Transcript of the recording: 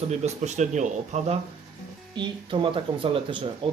Sobie bezpośrednio opada i to ma taką zaletę, że